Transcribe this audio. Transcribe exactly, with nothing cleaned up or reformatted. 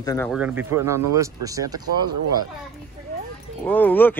That we're gonna be putting on the list for Santa Claus or what? Whoa, look.